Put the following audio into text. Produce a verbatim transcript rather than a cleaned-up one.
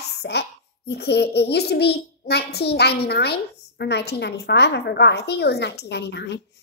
Set. You can, it used to be nineteen ninety-nine or nineteen ninety-five. I forgot. I think it was nineteen ninety-nine.